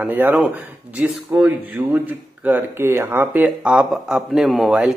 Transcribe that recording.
जा रहा हूँ, जिसको यूज करके यहाँ पे आप अपने मोबाइल।